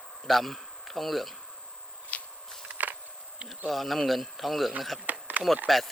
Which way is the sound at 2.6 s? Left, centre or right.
Right.